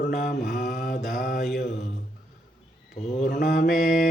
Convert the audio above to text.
पूर्णमादाय पूर्णमे.